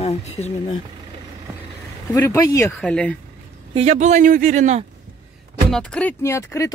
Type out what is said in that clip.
Фирменная. Говорю, поехали. И я была не уверена, он открыт, не открыт.